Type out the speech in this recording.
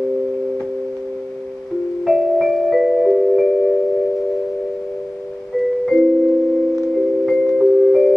(no speech)